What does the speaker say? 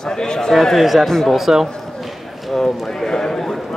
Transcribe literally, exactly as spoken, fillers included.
Anthony's effing Bulso. Oh my god.